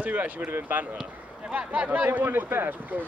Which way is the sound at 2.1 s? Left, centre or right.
Right.